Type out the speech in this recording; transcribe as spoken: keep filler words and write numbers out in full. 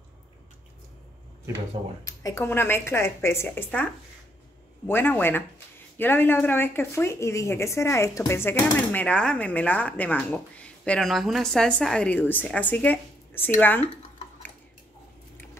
Sí, pero está buena. Es como una mezcla de especias. Está buena, buena. Yo la vi la otra vez que fui y dije, ¿qué será esto? Pensé que era mermelada, mermelada de mango. Pero no, es una salsa agridulce. Así que si van,